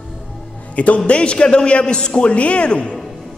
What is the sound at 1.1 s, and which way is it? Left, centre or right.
A man's voice, left.